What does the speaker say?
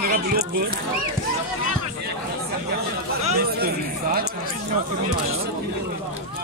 Блок буд.